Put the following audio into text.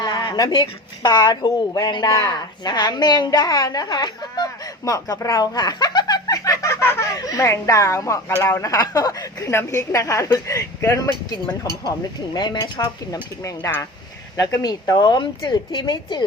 น้ำพริกปลาทูแมงดานะคะ แมงดานะคะ เหมาะกับเราค่ะ แมงดาเหมาะกับเรานะคะ คือน้ำพริกนะคะเกินมันกลิ่นมันหอมๆนึกถึงแม่แม่ชอบกินน้ำพริกแมงดา แล้วก็มีต้มจืดที่ไม่จืด